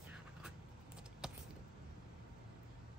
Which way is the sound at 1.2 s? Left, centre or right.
Centre.